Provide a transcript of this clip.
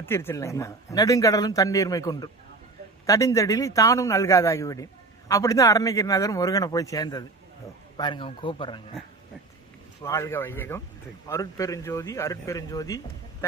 இல்லைங்க. நெடுங்கடலும் தண்ணீர்மை கொன்று தடிந்தடிலி தானும் நல்காதாகிவிடும். அப்படிதான் அருணகிரிநாதர் முருகனை போய் சேர்ந்தது. பாருங்க, அவங்க கூப்பிடுறாங்க. வாழ்க வையகம். அருட்பெருஞ்சோதி அருட்பெருஞ்சோதி.